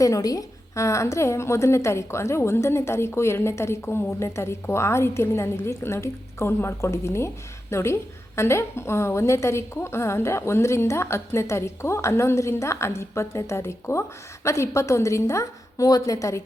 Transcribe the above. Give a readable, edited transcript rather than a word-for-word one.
ನೋಡಿ, ಅಂದರೆ ಮೊದಲನೇ ತಾರೀಕು, ಅಂದರೆ 1ನೇ ತಾರೀಕು, 2ನೇ ತಾರೀಕು, 3ನೇ ತಾರೀಕು, ಆ ರೀತಿಯಲ್ಲಿ ನಾನಿಲ್ಲಿ ನೋಡಿ ಕೌಂಟ್ ಮಾಡ್ಕೊಂಡಿದ್ದೀನಿ. ನೋಡಿ, ಅಂದರೆ 1ನೇ ತಾರೀಕು, ಅಂದರೆ 1ರಿಂದ 10ನೇ ತಾರೀಕು, 11ರಿಂದ 20ನೇ ತಾರೀಕು ಮತ್ತು 21ರಿಂದ 30ನೇ ತಾರೀಕು.